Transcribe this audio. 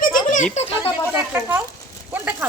Gift. একটা খাও, কোনটা খাও?